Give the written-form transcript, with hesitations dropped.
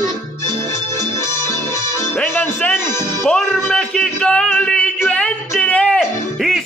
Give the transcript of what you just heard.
Vénganse por Mexicali, yo entré y